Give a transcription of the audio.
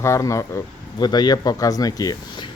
Гарно видає показники.